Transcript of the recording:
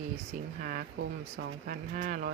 4 สิงหาคม